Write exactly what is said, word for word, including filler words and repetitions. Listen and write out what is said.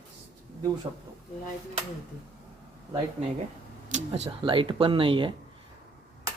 देऊ शकतो. लाईट नाही. लाईट नाही काय? अच्छा, लाईट पण नाही आहे.